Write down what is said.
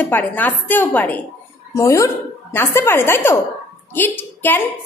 পারে, নাচতেও পারে। ময়ূর নাচতে পারে, তাই তো? It can.